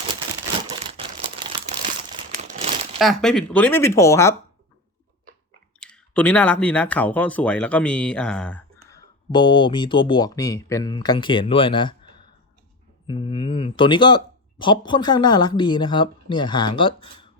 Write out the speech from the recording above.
อ่ะไม่ผิดตัวนี้ไม่ผิดโผครับ ตัวนี้น่ารักดีนะ เขาก็สวยแล้วก็มี โบมีตัวบวกนี่ เป็นกางเขนด้วยนะ ตัวนี้ก็พ็อปค่อนข้างน่ารักดีนะครับ เนี่ยหางก็